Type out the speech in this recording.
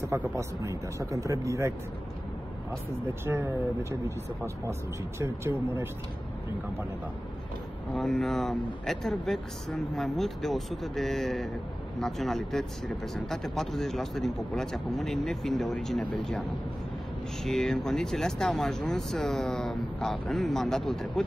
Să facă pasul înainte. Așa că întreb direct astăzi de ce decizi să faci pasul și ce urmărești prin campania ta? În Etterbeek sunt mai mult de 100 de naționalități reprezentate, 40% din populația comunei nefiind de origine belgiană. Și în condițiile astea am ajuns ca în mandatul trecut.